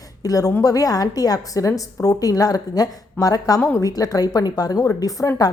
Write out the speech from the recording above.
இதில் ரொம்பவே anti oxidants, ப்ரோட்டீன்லாம் இருக்குங்க. மறக்காமல் உங்கள் வீட்டில் ட்ரை பண்ணி பாருங்கள். ஒரு டிஃப்ரெண்ட்டான.